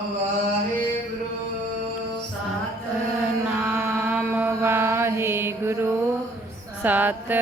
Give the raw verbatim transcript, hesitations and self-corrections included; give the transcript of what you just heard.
Waheguru. Satnam Waheguru. Sat.